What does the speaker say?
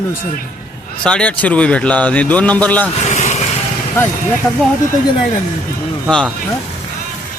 900 रुपये. 850 रुपये भेटला. आणि दोन नंबरला? काय एकाच भावात इथं गेलाय का? हां. हा?